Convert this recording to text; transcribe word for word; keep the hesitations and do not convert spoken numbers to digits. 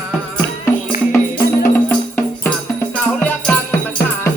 รบุรี เขาเรียกกันประชาน